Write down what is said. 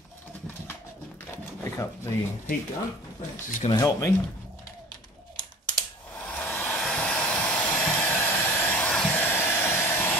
Pick up the heat gun. This is going to help me.